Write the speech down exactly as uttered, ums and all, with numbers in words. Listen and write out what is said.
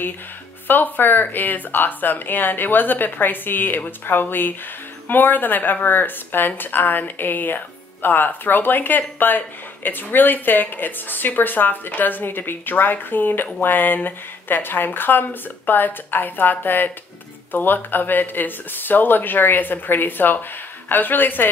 Faux fur is awesome, and it was a bit pricey. It was probably more than I've ever spent on a uh, throw blanket, but it's really thick, it's super soft. It does need to be dry cleaned when that time comes, but I thought that the look of it is so luxurious and pretty, so I was really excited.